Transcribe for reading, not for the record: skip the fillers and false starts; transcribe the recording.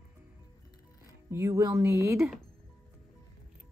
You will need